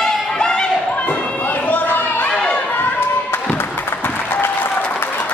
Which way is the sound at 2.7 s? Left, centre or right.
Left.